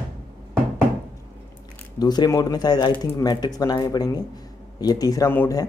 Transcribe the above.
दूसरे मोड में शायद I think matrix बनाने पड़ेंगे। ये तीसरा मोड है।